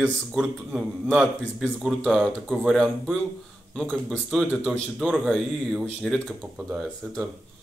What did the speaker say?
Надпись без гурта, такой вариант был. Но как бы стоит это очень дорого и очень редко попадается. Это.